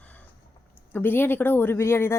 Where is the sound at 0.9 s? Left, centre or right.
Left.